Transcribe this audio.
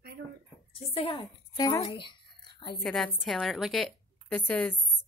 I don't. Just say hi. Say hi. So that's Taylor. Look at, this is